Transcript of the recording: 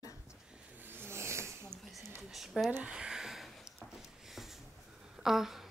Espera. Ah.